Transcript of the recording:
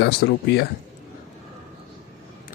રૂપિયા.